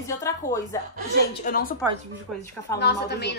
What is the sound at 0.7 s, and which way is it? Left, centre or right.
Speech, centre.